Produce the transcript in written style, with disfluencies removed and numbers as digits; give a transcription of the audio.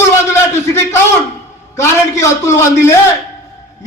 Wandile atrocity काऊन? कारण की अतुल वांदिले.